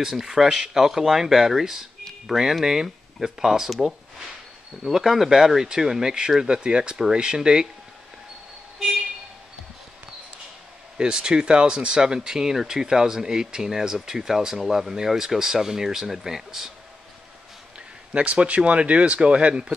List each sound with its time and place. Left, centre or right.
0.0 s speech: centre
4.8 s speech: centre
6.4 s speech: right
11.0 s speech: centre
18.1 s speech: right